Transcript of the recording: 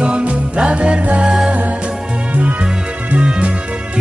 La verdad.